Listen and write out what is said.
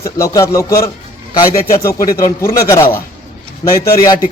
लवकरात लवकर कायद्याच्या चौकटीत राहून पूर्ण करावा, नाहीतर या ठिकाणी.